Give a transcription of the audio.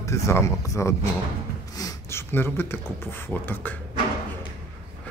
Замок заодно, щоб не робити купу фоток.